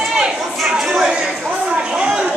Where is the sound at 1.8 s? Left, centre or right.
Centre.